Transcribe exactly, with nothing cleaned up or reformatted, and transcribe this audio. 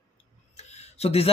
So these are.